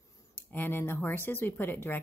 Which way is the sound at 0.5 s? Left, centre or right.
Left.